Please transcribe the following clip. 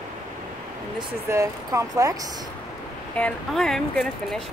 And this is the complex. And I'm gonna finish